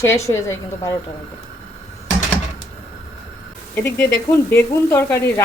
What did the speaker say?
শেষ হয়ে যায় কিন্তু 12টার আগে। এদিক দিয়ে দেখুন বেগুন তরকারি।